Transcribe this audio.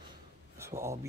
This will all be